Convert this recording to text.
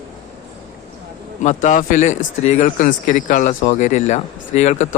മത്താഫിൽ സ്ത്രീകൾക്ക് നിസ്കരിക്കാനുള്ള സൗകര്യമില്ല. സ്ത്രീകൾക്ക്.